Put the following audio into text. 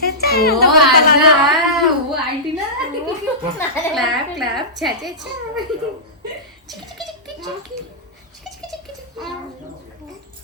ಓ, ಆಂಟಿನ clap clap, ಛ ಛ ಛ. ಚಿಕ್ಕಿ ಚಿಕ್ಕಿ ಚಿಕ್ಕಿ ಚಿಕ್ಕಿ ಚಿಕ್ಕಿ ಚಿಕ್ಕಿ ಚಿಕ್ಕಿ ಚಿಕ್ಕಿ.